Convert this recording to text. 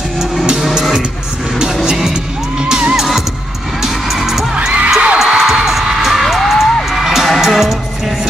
추억을 세웠지. 나도.